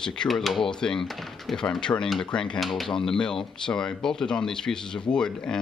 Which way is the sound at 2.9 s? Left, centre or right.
Centre.